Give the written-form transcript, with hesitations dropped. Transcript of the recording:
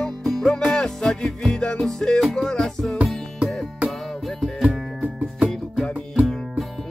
Promessa de vida no seu coração. É pau, é pedra, o fim do caminho.